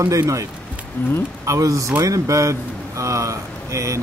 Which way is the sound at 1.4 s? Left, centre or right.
Right.